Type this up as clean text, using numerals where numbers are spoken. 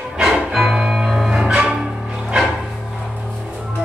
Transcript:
(no speech)